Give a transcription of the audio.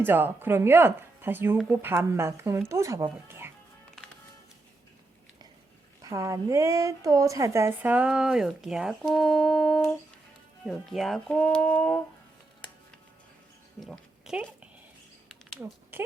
그러면 다시 요거 반만큼을 또 접어볼게요. 반을 또 찾아서 여기하고 여기하고 이렇게 이렇게.